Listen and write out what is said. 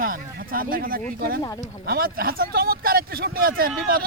হাসান দেখা যাক কি করেন। আমার হাসান চমৎকার একটি শুট নিয়েছেন, বিপদ।